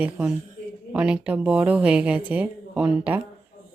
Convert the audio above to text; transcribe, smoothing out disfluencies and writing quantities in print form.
দেখুন অনেকটা বড় হয়ে গেছে ফোনটা।